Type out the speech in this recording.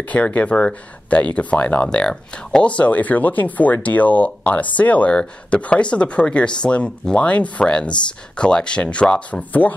Caregiver that you can find on there. Also, if you're looking for a deal on a sailor, the price of the ProGear Slim Line Friends collection drops from